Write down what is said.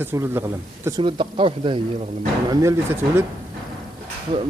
تتولد الغلم، تتولد دقه وحده هي الغلم 400 اللي تتولد.